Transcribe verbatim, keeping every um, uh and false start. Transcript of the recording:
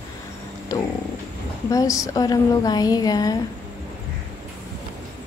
तो बस, और हम लोग आ ही गए हैं।